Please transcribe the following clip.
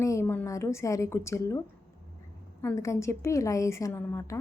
వేయమన్నారు శారీ కుచ్చిళ్ళు, అందుకని చెప్పి ఇలా వేసాను అనమాట.